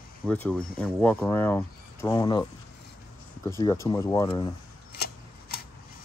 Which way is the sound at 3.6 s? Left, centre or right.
Centre.